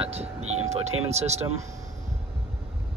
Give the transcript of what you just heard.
The infotainment system.